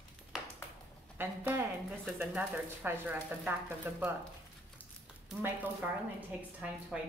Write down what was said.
And then this is another treasure at the back of the book. Michael Garland takes time to